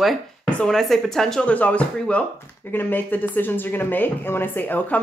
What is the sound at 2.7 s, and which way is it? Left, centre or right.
Speech, left.